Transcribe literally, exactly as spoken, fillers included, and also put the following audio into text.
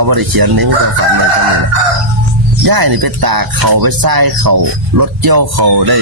บ่ได้เขียนนี่มีแต่ฝันมาจังนั้น ยายนี่ไปตากเขาไปทรายเขารถเกี่ยวเขาได้